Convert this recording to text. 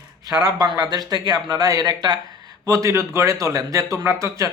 সারা বাংলাদেশ থেকে আপনারা এর একটা প্রতিরোধ গড়ে তোলেন যে তোমরা তো।